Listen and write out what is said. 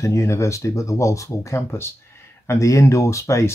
University, but the Walsall campus. And the indoor space.